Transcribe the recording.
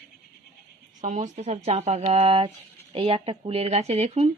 সমস্ত সব চাঁপা গাছ, এই একটা কুলের গাছে দেখুন।